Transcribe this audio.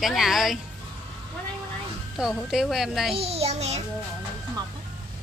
Cả nhà ơi. Tô hủ tiếu của em đây. Mọc.